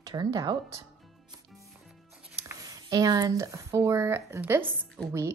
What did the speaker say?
turned out. And for this week,